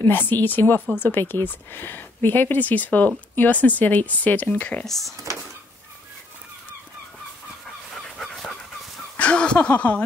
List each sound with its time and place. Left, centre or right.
0.0 s speech: left
4.8 s speech: centre
7.9 s dog: centre
9.1 s a sound: centre